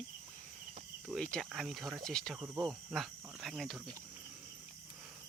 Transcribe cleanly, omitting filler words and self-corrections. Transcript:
তো এইটা আমি ধরার চেষ্টা করব, না আমার ভাগ্নে ধরবে।